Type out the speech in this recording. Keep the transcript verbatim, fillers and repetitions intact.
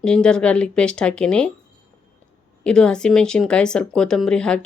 Ginger garlic paste ಹಾಕೀನಿ. ಇದು ಹಸಿಮೆಣ್ಸಿನ್ಕಾಯಿ, ಸ್ವಲ್ಪ ಕೊತ್ತಂಬರಿ ಹಾಕಿ.